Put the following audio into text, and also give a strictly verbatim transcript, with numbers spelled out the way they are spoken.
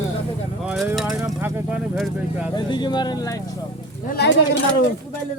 এদিকে মারেন লাইট সব। লাইট।